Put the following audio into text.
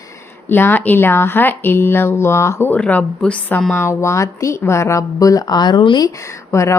லா இலாஹ இல்லல்லாஹு ரப்பு சமாவாத்தி வ ரப்புல் அருளி வ.